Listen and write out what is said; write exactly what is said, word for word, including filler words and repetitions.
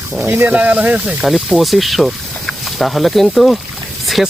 কিনে লাগানো হয়েছে। তাহলে পঁচিশশো, তাহলে কিন্তু।